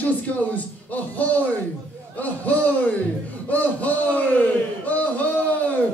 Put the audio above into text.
Just goes, ahoy, ahoy, ahoy, ahoy.